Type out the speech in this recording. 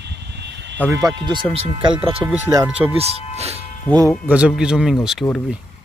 अभी बाकी जो सैमसंग का अल्ट्रा 24 लिया 24, वो गजब की जूमिंग है उसकी और भी।